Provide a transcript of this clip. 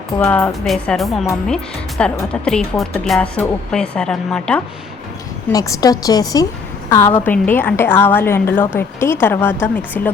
తక్కువ వేశారు మా మమ్మీ. తర్వాత 3/4 గ్లాసు ఉప్పు వేశారనమాట. నెక్స్ట్ వచ్చేసి ఆవపిండి, అంటే ఆవాలు ఎండలో పెట్టి తర్వాత మిక్సీలో.